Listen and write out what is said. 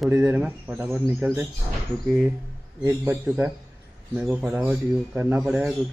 थोड़ी देर में फटाफट निकलते क्योंकि 1 बज चुका है, मेरे को फटाफट यूज करना पड़ेगा।